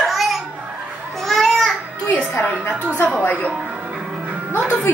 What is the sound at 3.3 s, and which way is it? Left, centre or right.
Music, right.